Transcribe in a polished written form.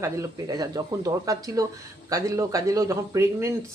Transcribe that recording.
কাজের লোক পেয়ে গেছে। আর যখন দরকার ছিল কাজের লোক যখন প্রেগনেন্ট।